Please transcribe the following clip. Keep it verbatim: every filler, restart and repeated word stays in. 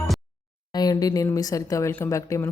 Hi అండి, నేను మీ Saritha. Welcome back to.